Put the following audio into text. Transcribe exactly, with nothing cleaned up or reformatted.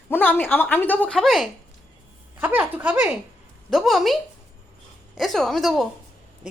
মনে আমি আমি দেবো, খাবে? খাবে? আতু খাবে? দেবো আমি, এসো আমি দেবো।